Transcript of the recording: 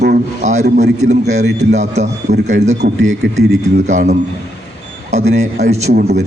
ആരും ഒരിക്കലും കയറിയിട്ടില്ലാത്ത ഒരു കഴുതക്കുട്ടിയെ കെട്ടിയിരിക്കുന്നത് കാണും. അതിനെ അഴിച്ചുകൊണ്ടുവരും.